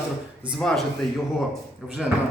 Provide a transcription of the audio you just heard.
Зважити його вже на.